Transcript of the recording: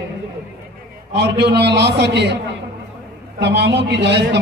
और जो ना ला सके तमामों की जायज़।